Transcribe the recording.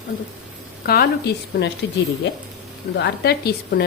ಒಂದು 1/4 ಟೀ ಸ್ಪೂನಷ್ಟು ಜೀರಿಗೆ, ಒಂದು ಅರ್ಧ ಟೀ ಸ್ಪೂನ್.